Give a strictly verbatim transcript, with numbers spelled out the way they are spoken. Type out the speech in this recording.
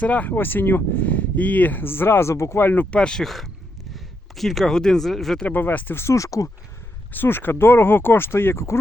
Сира осінню. Її зразу, буквально перших кілька годин вже треба вести в сушку. Сушка дорого коштує, кукурудза.